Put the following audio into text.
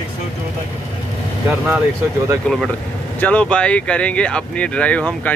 114 kilometre. Karnal 114 kilometre. चलो भाई करेंगे अपनी ड्राइव हम।